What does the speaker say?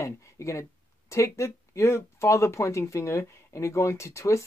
You're going to take your father pointing finger and you're going to twist.